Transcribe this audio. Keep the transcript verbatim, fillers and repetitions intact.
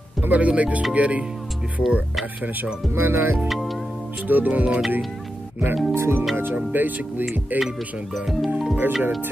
I'm about to go make the spaghetti before I finish up my night. Still doing laundry, not too much. I'm basically eighty percent done. I just gotta